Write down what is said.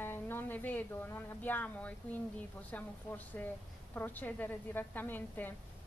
Non ne vedo, non ne abbiamo e quindi possiamo forse procedere direttamente.